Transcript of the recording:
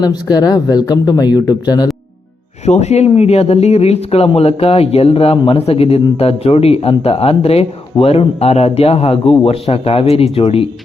ನಮಸ್ಕಾರ, welcome to my YouTube channel. Social ಮೀಡಿಯಾದಲ್ಲಿ ರೀಲ್ಸ್ಗಳ ಮೂಲಕ ಎಲ್ಲರ ಮನಸ್ಸಗೆದಿದಂಥ ಜೋಡಿ ಅಂತ ಅಂದರೆ ವರುಣ್ ಆರಾಧ್ಯ ಹಾಗೂ ವರ್ಷ ಕಾವೇರಿ ಜೋಡಿ.